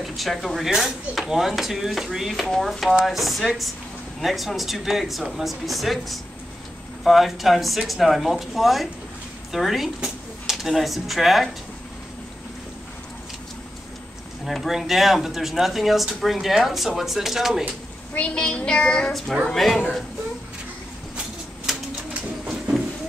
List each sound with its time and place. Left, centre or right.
0.0 s speech: centre
9.9 s drawer open or close: centre
10.5 s speech: centre
14.4 s speech: centre
18.3 s child singing: centre
19.4 s speech: centre
21.7 s bird: centre